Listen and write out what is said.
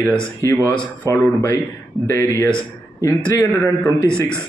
He was followed by Darius. In 326